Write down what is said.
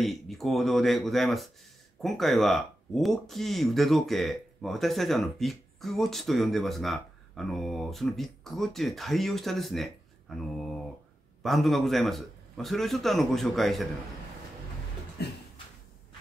美光堂でございます。今回は大きい腕時計、私たちはビッグウォッチと呼んでますが、そのビッグウォッチに対応したですね、バンドがございます。それをちょっとご紹介したいと思います。